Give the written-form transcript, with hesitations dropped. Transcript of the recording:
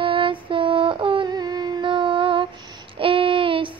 Suno.